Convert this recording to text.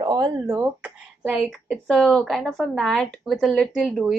Look, like it's a kind of a matte with a little dewy.